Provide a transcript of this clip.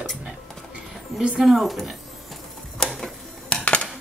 Open it. I'm just gonna open it.